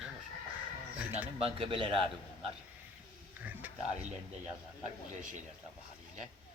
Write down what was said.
Musun? Sinan'ın bankabeleri abi bunlar. Tarihlerinde yazarlar. Güzel şeyler tabi haliyle.